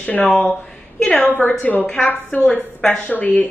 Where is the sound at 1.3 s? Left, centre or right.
Left.